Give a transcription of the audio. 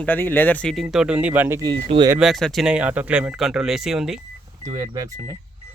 ఉంటుంది. Leather seating తోటి ఉంది. బండికి 2 ఎయిర్ బ్యాగ్స్ వచ్చినాయి. Auto climate control AC ఉంది. 2 ఎయిర్ బ్యాగ్స్ ఉన్నాయి.